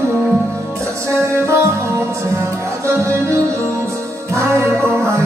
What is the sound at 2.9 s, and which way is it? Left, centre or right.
Music, right.